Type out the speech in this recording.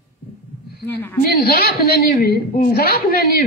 Nɛam. Mi neẓra-ten aniwi, neẓra-ten aniwi.